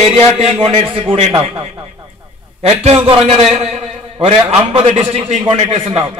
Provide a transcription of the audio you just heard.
Area team coordinators കൂടെ ഉണ്ടാവും. ഏറ്റവും കുറഞ്ഞത് ഒരു 50 district team coordinators ഉണ്ടാവും.